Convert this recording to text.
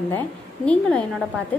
வந்தேன். நீங்களும் என்னோட பார்த்து.